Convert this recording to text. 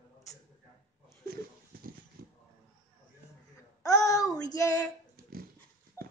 Oh yeah.